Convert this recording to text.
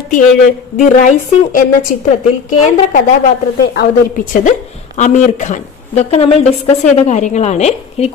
7 the rising എന്ന ചിത്രത്തിൽ കേന്ദ്ര കഥാപാത്രത്തെ അവതരിപ്പിച്ചത് അമീർ ഖാൻ. ഇതൊക്കെ നമ്മൾ ഡിസ്കസ് ചെയ്ത കാര്യങ്ങളാണ്. ഇനി.